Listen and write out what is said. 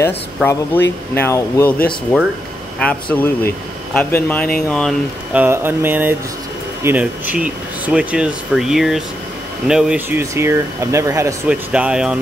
Yes, probably. Now, will this work? Absolutely. I've been mining on unmanaged, you know, cheap switches for years. No issues here. I've never had a switch die on.